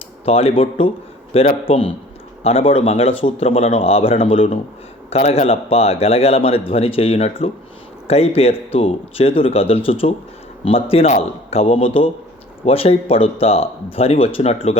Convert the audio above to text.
తాళిబొట్టు పిరప్పం అనబడు మంగళసూత్రములను ఆభరణములను కలగలప్ప గలగలమని ధ్వని చేయునట్లు కైపేర్తు చేతులు కదుల్చుచు మత్తినాల్ కవ్వముతో వషైపడుత్త ధ్వని వచ్చినట్లుగా.